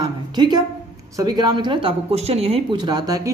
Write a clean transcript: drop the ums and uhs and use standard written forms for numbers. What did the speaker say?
है, ठीक है, सभी ग्राम लिख रहे हैं। तो आपको क्वेश्चन यही पूछ रहा था कि।